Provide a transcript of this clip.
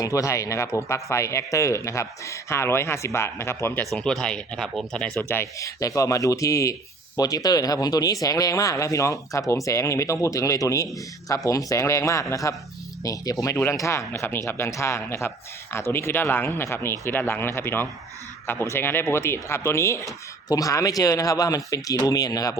ทั่วไทยนะครับผมปลั๊กไฟแอคเตอร์นะครับ550 บาทนะครับผมจัดส่งทั่วไทยนะครับผมท่านใดสนใจ แล้วก็มาดูที่โปรเจคเตอร์นะครับผมตัวนี้แสงแรงมากแล้วพี่น้องครับผมแสงนี่ไม่ต้องพูดถึงเลยตัวนี้ครับผมแสงแรงมากนะครับนี่เดี๋ยวผมให้ดูด้านข้างนะครับนี่ครับด้านข้างนะครับตัวนี้คือด้านหลังนะครับนี่คือด้านหลังนะครับพี่น้องครับผมใช้งานได้ปกติครับตัวนี้ผมหาไม่เจอนะครับว่ามันเป็นกี่ลูเมนนะครับ